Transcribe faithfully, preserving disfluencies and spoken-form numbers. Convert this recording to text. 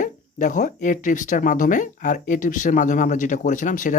দেখো, এ ট্রিপসটার মাধ্যমে আর এ ট্রিপসের মাধ্যমে আমরা যেটা করেছিলাম সেটা।